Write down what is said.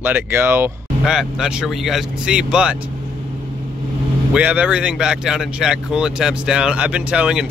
Let it go. All right, not sure what you guys can see, but we have everything back down in check, coolant temps down. I've been towing in